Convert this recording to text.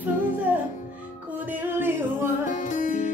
Funza kudiliwa.